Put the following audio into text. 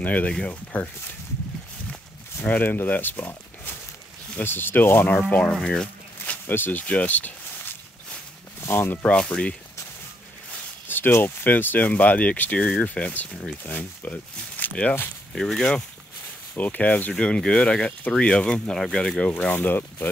And there they go, perfect. Right into that spot. This is still on our farm here. This is just on the property. Still fenced in by the exterior fence and everything. But yeah, here we go. Little calves are doing good. I got three of them that I've got to go round up, but.